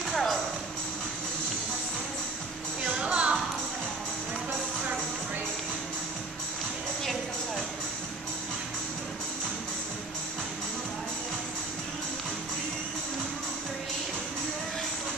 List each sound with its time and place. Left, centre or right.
0.1 s music: centre
2.8 s music: centre